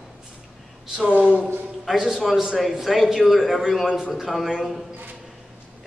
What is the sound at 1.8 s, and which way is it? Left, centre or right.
A man's voice, centre.